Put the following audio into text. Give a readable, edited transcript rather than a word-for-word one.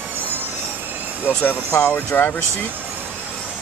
We also have a power driver's seat.